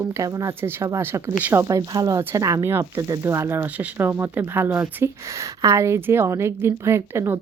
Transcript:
কেমন আছেন সবাই? আশা করি সবাই ভালো আছেন। আমিও আপনাদের দোয়া আল্লাহর অশেষ রহমতে ভালো আছি। আর এই যে অনেক দিন পর একটা নতুন